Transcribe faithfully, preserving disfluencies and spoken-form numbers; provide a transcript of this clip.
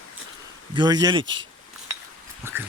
Gölgelik. Bakın.